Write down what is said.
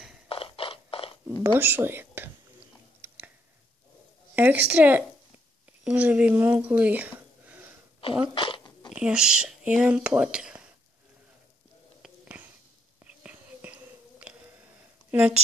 Baš lijep. Ekstra, možda bi mogli ovako, još jedan pod. Znači,